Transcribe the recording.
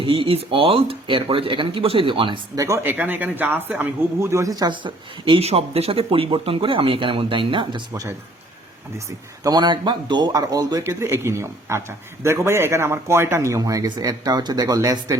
He is old, এরপরে এখানে কি বসাই? অনেস্ট। দেখো, এখানে এখানে যা আছে আমি হুবহু দিয়েছি, জাস্ট এই শব্দের সাথে পরিবর্তন করে আমি এখানের মধ্যে আইন না জাস্ট বসাই দিছি। তো মনে রাখবা, দো আর অলদো এর ক্ষেত্রে একই নিয়ম। আচ্ছা দেখো ভাইয়া, এখানে আমার কয়টা নিয়ম হয়ে গেছে। একটা হচ্ছে দেখো লেস।